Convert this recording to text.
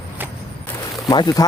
หมายสุดท้าย